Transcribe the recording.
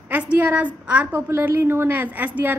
SDR are popularly known as SDR।